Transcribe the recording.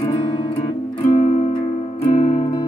(no speech)